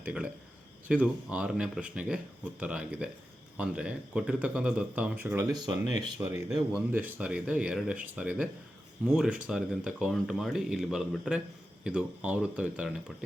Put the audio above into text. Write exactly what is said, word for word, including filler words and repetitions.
ವಿದ್ಯಾರ್ಥಿಗಳೇ. ಸೊ ಇದು ಆರನೇ ಪ್ರಶ್ನೆಗೆ ಉತ್ತರ ಆಗಿದೆ. ಅಂದರೆ ಕೊಟ್ಟಿರ್ತಕ್ಕಂಥ ದತ್ತಾಂಶಗಳಲ್ಲಿ ಸೊನ್ನೆ ಎಷ್ಟು ಸಾರಿ ಇದೆ, ಒಂದು ಎಷ್ಟು ಸಾರಿ ಇದೆ, ಎರಡು ಎಷ್ಟು ಸಾರಿ ಇದೆ, ಮೂರು ಎಷ್ಟು ಸಾರಿ ಇದೆ ಅಂತ ಕೌಂಟ್ ಮಾಡಿ ಇಲ್ಲಿ ಬರೆದ್ಬಿಟ್ರೆ ಇದು ಆವೃತ್ತ ವಿತರಣೆ ಪಟ್ಟಿ.